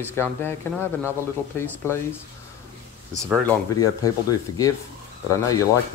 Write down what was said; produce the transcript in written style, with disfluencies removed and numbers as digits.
He's going, Dad, can I have another little piece, please? It's a very long video, people do forgive, but I know you like